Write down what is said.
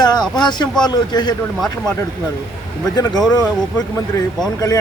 అపహాస్యం పాలు చేసేటువంటి మాటలు మాట్లాడుతున్నారు. ఈ మధ్యన గౌరవ ఉప ముఖ్యమంత్రి పవన్ కళ్యాణ్.